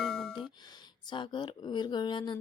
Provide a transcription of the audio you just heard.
मध्ये साखर विरघळल्यानंतर.